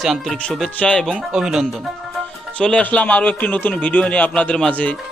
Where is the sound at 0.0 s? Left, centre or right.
Centre.